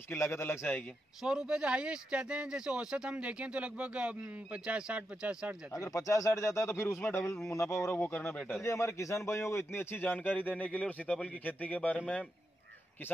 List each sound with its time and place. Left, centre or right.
0.1 s a man's voice: left
1.2 s speech: centre
5.7 s speech: left
7.0 s speech: left
7.7 s a man's voice: left
8.0 s speech: left
8.6 s speech: left